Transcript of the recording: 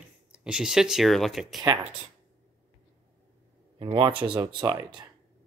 And she sits here like a cat and watches outside.